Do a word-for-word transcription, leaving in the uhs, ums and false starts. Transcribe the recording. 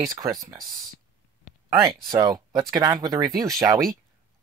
Christmas. Alright, so let's get on with the review, shall we?